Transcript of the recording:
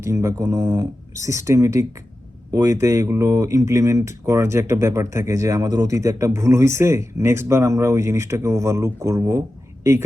কিংবা কোনো সিস্টেমেটিক ওয়েতে এগুলো ইমপ্লিমেন্ট করার যে একটা ব্যাপার থাকে যে আমাদের অতীতে একটা ভুল হয়েছে, নেক্সট বার আমরা ওই জিনিসটাকে ওভারলুক করব, এই।